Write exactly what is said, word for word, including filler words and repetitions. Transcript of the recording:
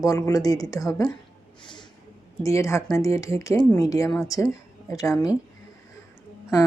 বলগুলো দিয়ে দিতে হবে। দিয়ে ঢাকনা দিয়ে ঢেকে মিডিয়াম আছে এটা আমি।